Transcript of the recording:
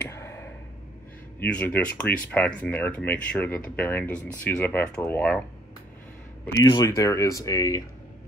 Usually there's grease packed in there to make sure that the bearing doesn't seize up after a while. But usually there is a